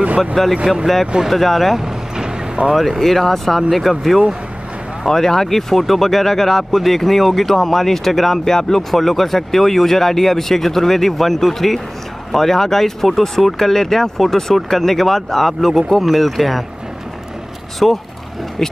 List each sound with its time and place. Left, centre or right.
0.4 s speech: centre
1.8 s vehicle: right
2.7 s speech: centre
3.0 s speech: centre
5.0 s speech: centre
17.8 s speech: centre